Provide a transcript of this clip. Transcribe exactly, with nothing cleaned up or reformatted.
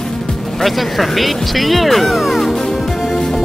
A present from me to you!